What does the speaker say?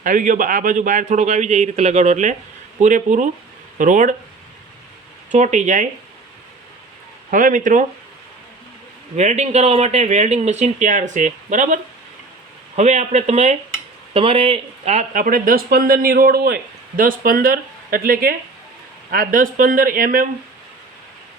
આવી ગયો. આ બાજુ બહાર થોડોક આવી જાય એ રીતે લગાડો એટલે પૂરેપૂરું રોડ ચોંટી જાય. હવે મિત્રો, વેલ્ડિંગ કરવા માટે વેલ્ડિંગ મશીન તૈયાર છે, બરાબર? હવે આપણે તમારે આ આપણે 10-15ની રોડ હોય, 10-15 એટલે કે આ 10-15 એમએમ.